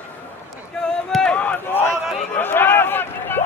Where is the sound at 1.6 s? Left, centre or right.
Left.